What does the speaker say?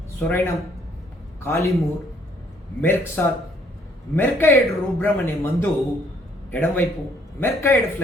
సొరైనం, కాలిమూర్, merc sol, మెర్కైడ్ రూబ్రమ్ అనే మందు ఎడంవైపు, మెర్కైడ్.